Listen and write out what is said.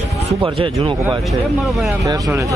Super છે, જૂનો કપાસ છે, 1300.